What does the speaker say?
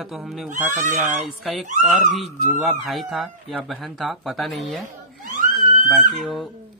तो हमने उठा कर लिया है। इसका एक और भी जुड़वा भाई था या बहन था, पता नहीं है। बाकी वो।